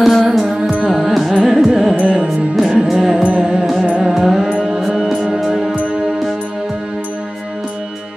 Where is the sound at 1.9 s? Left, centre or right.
Right.